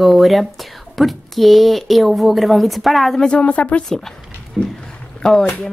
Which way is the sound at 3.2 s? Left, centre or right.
Left.